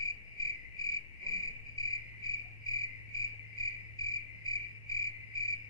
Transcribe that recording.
(no speech)